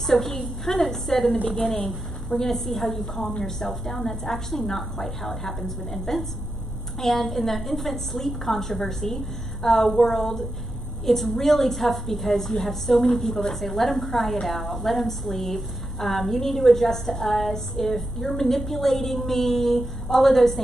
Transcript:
So he kind of said in the beginning, we're going to see how you calm yourself down. That's actually not quite how it happens with infants. And in the infant sleep controversy world, it's really tough because you have so many people that say, let them cry it out, let them sleep. You need to adjust to us. If you're manipulating me, all of those things.